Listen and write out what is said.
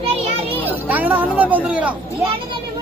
நாங்களாம் அண்ணன் தம்பி வந்திருக்கிறோம்.